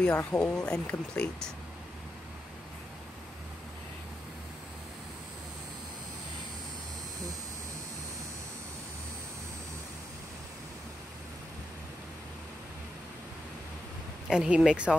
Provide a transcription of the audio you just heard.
We are whole and complete. And he makes all